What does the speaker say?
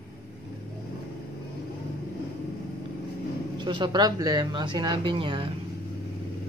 So, sa problem, ang sinabi niya,